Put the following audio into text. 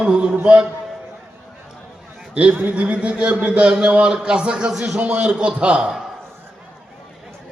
হুজুর পাক এই পৃথিবী থেকে বিদায় নেওয়ার কাছাকাছি সময়ের কথা।